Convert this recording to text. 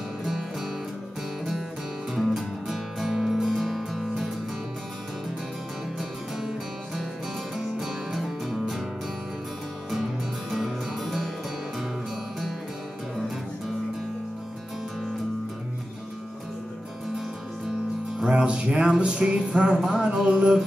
Crowds jam the street for a final look.